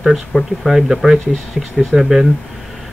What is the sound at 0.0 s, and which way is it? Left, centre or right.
Speech, centre.